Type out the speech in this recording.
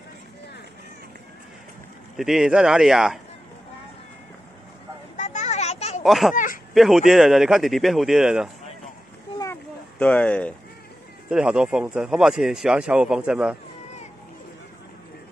弟弟你在哪里呀？爸爸，我来带你。哇，变蝴蝶人了！你看弟弟变蝴蝶人了。在那边。对，这里好多风筝。黄宝琴喜欢小虎风筝吗？